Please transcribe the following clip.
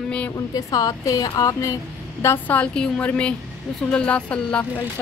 में उनके साथ थे। आपने 10 साल की उम्र में रसूलुल्लाह सल्लल्लाहु अलैहि।